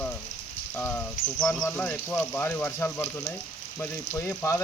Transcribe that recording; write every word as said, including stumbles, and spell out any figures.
ఆ, తుఫాన్ వల్ల ఎక్కువ భారీ వర్షాలు పడుతున్నాయి. మరి పోయే పాద.